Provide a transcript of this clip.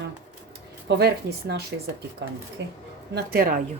поверхність нашої запіканки. Натираю.